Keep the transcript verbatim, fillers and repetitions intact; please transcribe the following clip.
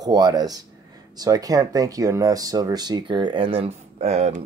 Quaddas. So I can't thank you enough, Silver Seeker. And then um,